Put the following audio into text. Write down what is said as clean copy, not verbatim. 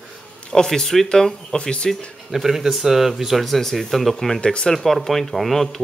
Office Suite ne permite să vizualizăm, să edităm documente Excel, PowerPoint, OneNote,